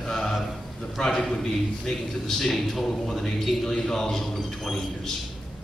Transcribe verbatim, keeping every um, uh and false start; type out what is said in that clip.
Uh, the project would be making to the city total more than eighteen million dollars over the twenty years.